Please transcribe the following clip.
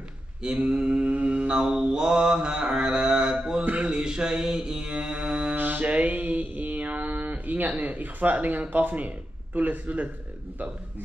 Innallaha ala kulli syai'in. Ingat ni, ikhfa dengan qaf ni. Tulis. Tak.